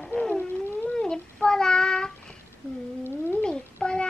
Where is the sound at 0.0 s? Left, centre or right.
Centre.